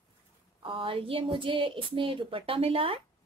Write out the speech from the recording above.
और ये मुझे इसमें दुपट्टा मिला है।